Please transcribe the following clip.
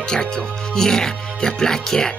Cat girl. Yeah, that black cat.